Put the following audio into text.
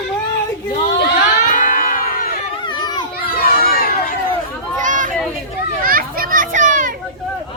আসছে বছর।